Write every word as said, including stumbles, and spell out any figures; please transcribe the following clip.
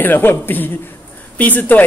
人问 B，B 是对。